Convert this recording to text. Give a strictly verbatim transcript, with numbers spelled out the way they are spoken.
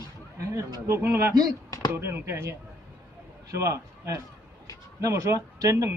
嗯，落空了吧？都这种概念，是吧？哎，那么说真正。